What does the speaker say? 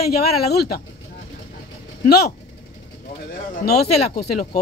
Llevar a la adulta. No. No se los come.